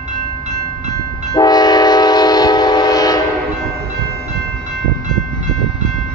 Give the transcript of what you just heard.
(no speech)